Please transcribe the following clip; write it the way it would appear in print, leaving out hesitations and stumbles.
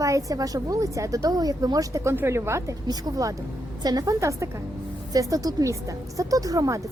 Ваша вулиця до того, як ви можете контролювати міську владу. Це не фантастика. Це статут міста. Статут громади.